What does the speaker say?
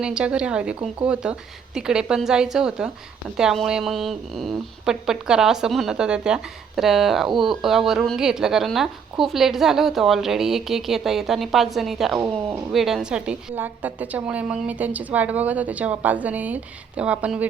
जणींच्या घरी हळदी कुंकू होतं, तिकडे पण जायचं होतं. त्यामुळे मग पटपट करा असं म्हणत होत्या त्या. तर आवरून घेतलं, कारण ना खूप लेट झालं होतं ऑलरेडी. एक एक येता येता आणि 5 जणी त्या वेड्यांसाठी लागतात, त्याच्यामुळे मग मी त्यांचीच वाट बघत होते. जेव्हा 5 जणी येईल तेव्हा आपण.